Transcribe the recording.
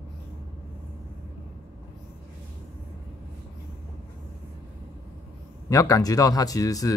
你要感觉到它其实是。